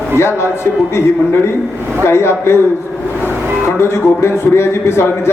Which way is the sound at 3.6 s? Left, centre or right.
Left.